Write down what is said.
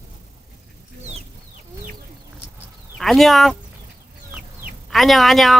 안녕. 안녕, 안녕.